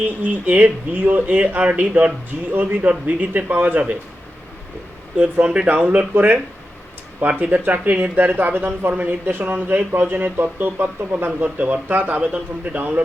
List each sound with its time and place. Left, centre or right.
0.0 s speech: right
5.1 s speech: centre
5.6 s speech: right
11.3 s speech: right
12.2 s speech: right